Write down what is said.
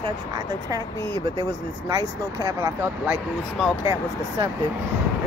That tried to attack me, but there was this nice little cat, but I felt like the little small cat was deceptive.